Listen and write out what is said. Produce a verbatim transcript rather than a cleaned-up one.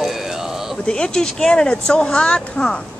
With the itchy skin and it's so hot, huh?